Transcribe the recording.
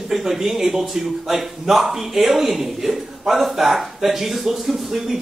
Faith by being able to, not be alienated by the fact that Jesus looks completely